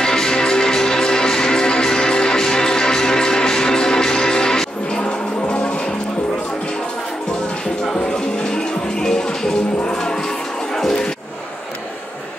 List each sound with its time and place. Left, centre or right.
0.0 s music: centre
7.9 s music: centre